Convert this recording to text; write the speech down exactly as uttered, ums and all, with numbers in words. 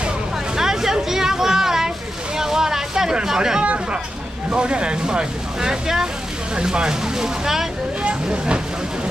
来，先钱啊，我来，钱啊我来，等你十块。来，这。来。